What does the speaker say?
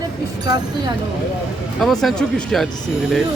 Hep üçkağıtçı yani. Ama sen çok üçkağıtçısın Dilek.